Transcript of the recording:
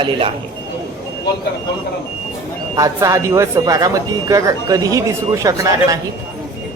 आलेला आहे. आजचा हा दिवस बारामतीकर कधीही विसरू शकणार नाहीत.